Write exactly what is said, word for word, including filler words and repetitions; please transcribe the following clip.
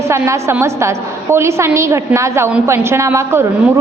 पोलिसांना समजताच पोलिसांनी घटना जाऊन पंचनामा करून.